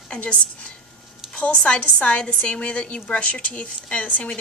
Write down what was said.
And just pull side to side the same way that you brush your teeth, the same way that